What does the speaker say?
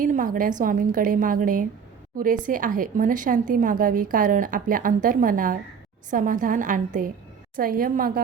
तीन मागण्या स्वामींकडे मागणे पुरेसे आहे. मनशांती मागावी, कारण आपल्या अंतर्मनात समाधान आणते. संयम मागावा.